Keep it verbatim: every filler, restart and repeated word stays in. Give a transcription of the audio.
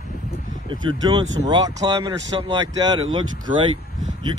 If you're doing some rock climbing or something like that, it looks great. You